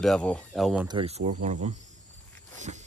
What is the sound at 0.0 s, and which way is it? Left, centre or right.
Speech, centre.